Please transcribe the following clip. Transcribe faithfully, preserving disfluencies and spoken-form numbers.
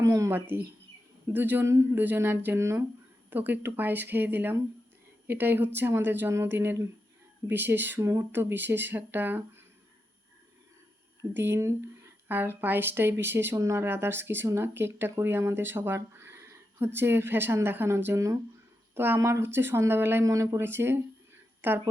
মোমবাতি দুজন দুজনার জন্য। তোকে একটু পায়েস খেয়ে দিলাম। এটাই হচ্ছে আমাদের জন্মদিনের বিশেষ মুহূর্ত, বিশেষ একটা দিন। আর পায়েসটাই বিশেষ, অন্য আর আদার্স কিছু না। কেকটা করি আমাদের সবার হচ্ছে ফ্যাশান দেখানোর জন্য। তো আমার হচ্ছে সন্ধ্যাবেলায় মনে পড়েছে, তারপর।